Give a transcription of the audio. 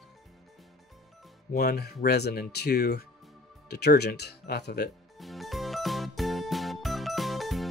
one resin and two detergent off of it.